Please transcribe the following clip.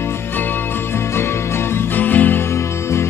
(no speech)